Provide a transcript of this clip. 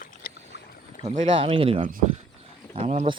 ഒന്നുമില്ല, ആമയെങ്കിലും കാണും. ആമ നമ്മുടെ.